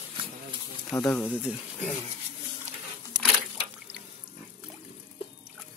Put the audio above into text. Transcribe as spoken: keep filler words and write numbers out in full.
Thada ko.